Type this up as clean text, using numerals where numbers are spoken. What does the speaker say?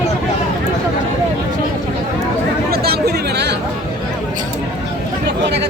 দাম দিবে না।